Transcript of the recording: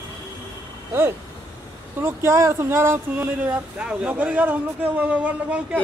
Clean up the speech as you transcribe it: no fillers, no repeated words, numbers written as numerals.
ए, तुम लोग क्या यार समझा रहा हूँ, सुनो नहीं रहे यार। क्या हो गया? नौकरी यार हम लोग के वार्ड लगवाओ क्या?